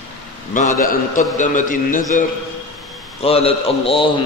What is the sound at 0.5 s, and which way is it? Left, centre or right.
A man's voice, left.